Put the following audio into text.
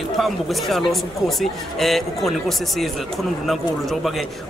Phambi kwesihlalo sobukhosi ukhona inkosi yesizwe, khona undunankulu, njengoba ke.